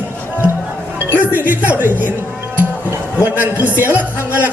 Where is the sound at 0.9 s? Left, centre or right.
Right.